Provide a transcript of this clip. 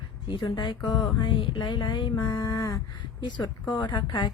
สีทนได้ก็ให้ไลค์มา พี่สดก็ทักทาย